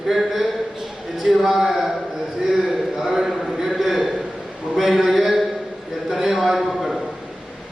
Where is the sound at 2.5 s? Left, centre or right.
Centre.